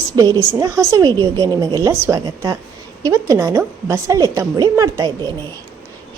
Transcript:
ಡೈರೀಸಿನ ಹೊಸ ವಿಡಿಯೋಗೆ ನಿಮಗೆಲ್ಲ ಸ್ವಾಗತ. ಇವತ್ತು ನಾನು ಬಸಳೆ ತಂಬುಳಿ ಮಾಡ್ತಾ ಇದ್ದೇನೆ.